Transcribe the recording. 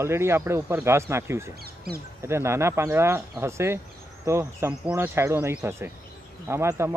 Already આપણે ઉપર ઘાસ નાખ્યું છે, એટલે નાના પાંદડા હશે તો સંપૂર્ણ છાંયડો નહીં થશે. આમાં.